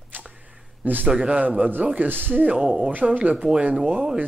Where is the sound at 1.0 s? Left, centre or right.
Right.